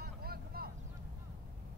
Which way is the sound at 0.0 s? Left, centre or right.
Right.